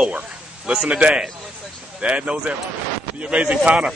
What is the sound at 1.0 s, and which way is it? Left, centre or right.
Speech, right.